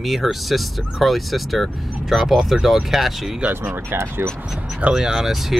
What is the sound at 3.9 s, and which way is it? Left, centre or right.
Speech, right.